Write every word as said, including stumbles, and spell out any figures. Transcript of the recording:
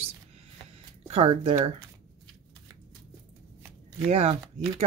Card there. Yeah, you've got.